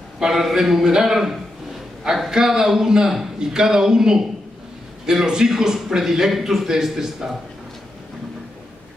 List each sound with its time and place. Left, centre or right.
0.2 s a man's voice: centre
2.3 s a man's voice: centre